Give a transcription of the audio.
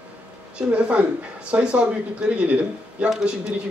Şimdi efendim sayısal büyüklüklere gelelim. Yaklaşık 1-2